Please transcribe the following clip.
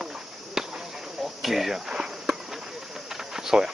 いいじゃん。そうや。